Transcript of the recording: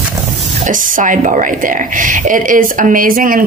A sidebar right there. It is amazing and